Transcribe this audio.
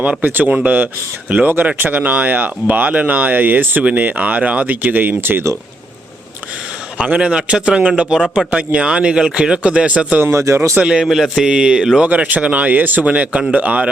സമർപ്പിച്ചുകൊണ്ട് ലോകരക്ഷകനായ ബാലനായ യേശുവിനെ ആരാധിക്കുകയും ചെയ്തു. അങ്ങനെ നക്ഷത്രം കണ്ട് പുറപ്പെട്ട ജ്ഞാനികൾ കിഴക്ക് ദേശത്ത് നിന്ന് ജെറുസലേമിലെത്തി ലോകരക്ഷകനായ യേശുവിനെ കണ്ട്.